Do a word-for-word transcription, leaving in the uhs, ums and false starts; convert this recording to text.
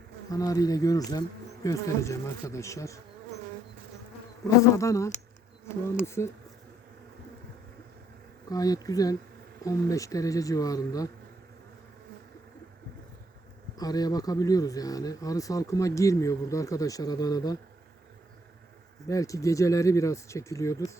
Ana arıyı da görürsem göstereceğim arkadaşlar. Burası Adana. Şu an ısı gayet güzel. on beş derece civarında. Arıya bakabiliyoruz yani. Arı salkıma girmiyor burada arkadaşlar Adana'da. Belki geceleri biraz çekiliyordur.